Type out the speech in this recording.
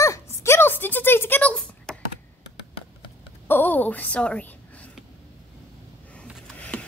Skittles! Did you say Skittles? Oh, sorry.